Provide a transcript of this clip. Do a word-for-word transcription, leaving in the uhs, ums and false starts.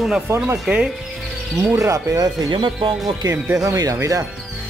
Una forma que es muy rápida, es decir, yo me pongo aquí, empiezo a mirar, mira.